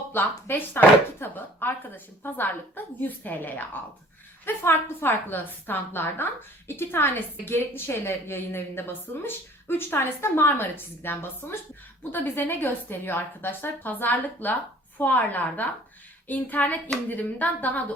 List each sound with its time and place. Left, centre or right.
0.1 s a woman's voice: left